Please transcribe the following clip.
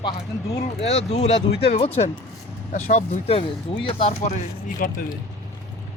ধুল ধুইতে হবে, বুঝছেন? সব ধুইতে হবে, ধুইয়ে তারপরে ই করতে হবে।